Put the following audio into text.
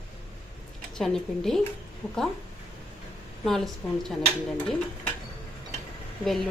శనగపిండి ఒక 4 స్పూన్లు శనగపిండి అండి. వెల్లుల్లి.